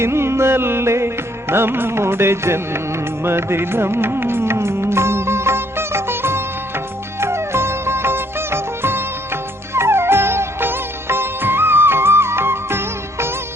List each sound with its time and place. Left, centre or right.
0.0 s music: right